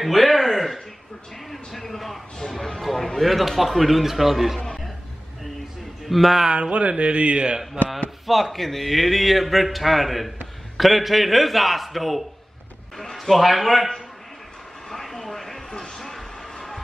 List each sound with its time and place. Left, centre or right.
0.0 s a sound: centre
1.5 s a man's voice: centre
6.0 s speech: centre
6.5 s speech: right
8.3 s a man's voice: centre
15.0 s a sound: centre